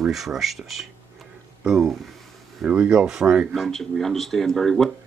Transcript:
Refresh this. Boom. Here we go, Frank. Mentioned, we understand very well.